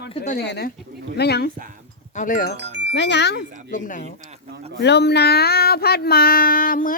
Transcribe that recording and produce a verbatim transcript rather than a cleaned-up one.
ขึ้นต้นยังไงนะ แม่หยัง เอาเลยเหรอ แม่หยัง ลมหนาว ลมหนาวพัดมาเหมือน